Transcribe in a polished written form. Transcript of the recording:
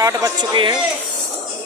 8 बज चुके हैं।